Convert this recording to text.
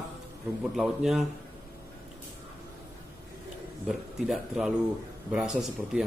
Rumput lautnya tidak terlalu berasa seperti yang